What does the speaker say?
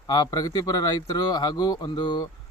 ಆ ಪ್ರಗತಿಪರ ರೈತರು ಹಾಗೂ ಒಂದು.